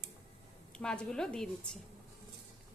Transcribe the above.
মাছগুলো দিয়ে দিচ্ছি।